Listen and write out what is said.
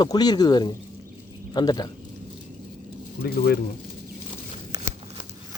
குழி இருக்குது பாருங்க, அந்தட்டா. குளிக்கல போயிருங்க.